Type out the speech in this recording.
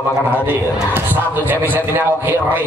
Akan hadir satu CP setnya kiri.